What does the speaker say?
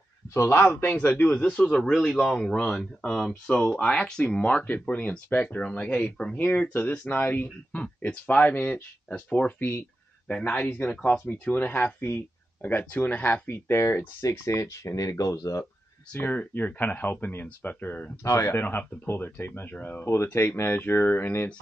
So a lot of the things I do is, this was a really long run. So I actually marked it for the inspector. I'm like, hey, from here to this 90, it's 5 inch, that's 4 feet. That 90 is going to cost me 2.5 feet. I got 2.5 feet there. It's 6 inch, and then it goes up. So you're kind of helping the inspector. Oh, yeah. They don't have to pull their tape measure out. Pull the tape measure, and it's